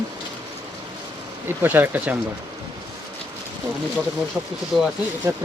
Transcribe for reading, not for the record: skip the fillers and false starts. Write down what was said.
এই পাশে একটা চেম্বার, মানি পকেট মোড সব কিছু দেওয়া আছে। এটা।